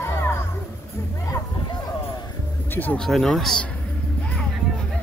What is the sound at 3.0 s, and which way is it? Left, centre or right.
Speech, centre.